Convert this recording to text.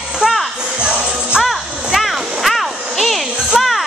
Cross, up, down, out, in, slide.